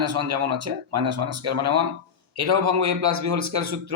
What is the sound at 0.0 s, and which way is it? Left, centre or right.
Speech, right.